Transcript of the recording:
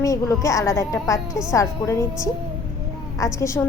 আমি এগুলোকে আলাদা একটা পাত্রে সার্ভ করে নিচ্ছি। আজকে।